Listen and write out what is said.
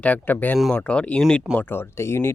এটা একটা van motor, unit motor. তো ইউনিট।